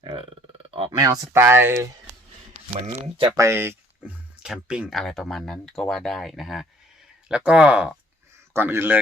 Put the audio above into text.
ออกแนวสไตล์ เหมือนจะไป แคมปิ้งอะไรประมาณนั้นก็ว่าได้นะฮะ แล้วก็ ก่อนอื่นเลย